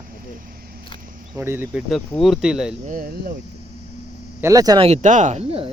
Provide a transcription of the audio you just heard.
ನೋಡಿ, ಇಲ್ಲಿ ಬೆಡ್ ಪೂರ್ತಿ ಇಲ್ಲ ಇಲ್ಲಿ. ಎಲ್ಲ ಹೋಯ್ತು. ಎಲ್ಲ ಚೆನ್ನಾಗಿತ್ತಾ? ಎಲ್ಲ.